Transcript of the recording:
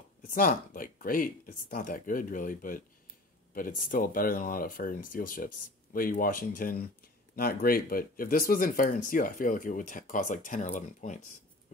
It's not like great. It's not that good really, but it's still better than a lot of Fire and Steel ships. Lady Washington, not great, but if this was in Fire and Steel, I feel like it would cost like 10 or 11 points.